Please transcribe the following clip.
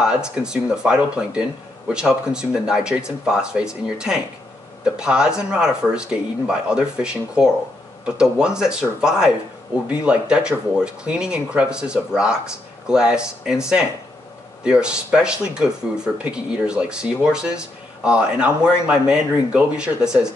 Pods consume the phytoplankton, which help consume the nitrates and phosphates in your tank. The pods and rotifers get eaten by other fish and coral, but the ones that survive will be like detritivores, cleaning in crevices of rocks, glass, and sand. They are especially good food for picky eaters like seahorses, and I'm wearing my Mandarin Goby shirt that says,